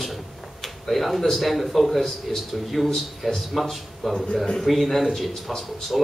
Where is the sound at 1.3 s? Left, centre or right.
Centre.